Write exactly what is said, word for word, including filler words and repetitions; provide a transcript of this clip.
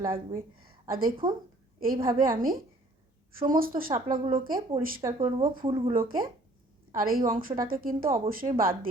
লাগবে। আর দেখুন, এইভাবে আমি সমস্ত শাপলাগুলোকে পরিষ্কার করব, ফুলগুলোকে, আর এই অংশটাকে কিন্তু অবশ্যই বাদ দিয়ে।